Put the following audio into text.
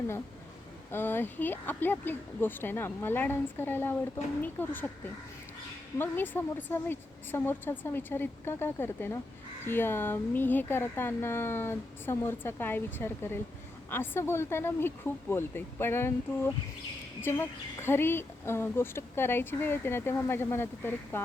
ही आपली आपली गोष्ट आहे ना. मला डान्स करायला आवडतो, मी करू शकते. मग मी समोरच्याचा विचार इतका का करते ना, की मी हे करताना समोरचा काय विचार करेल? असं बोलताना मी खूप बोलते, परंतु जेव्हा खरी गोष्ट करायची वेळ येते ना, तेव्हा माझ्या मनात येतं, अरे का?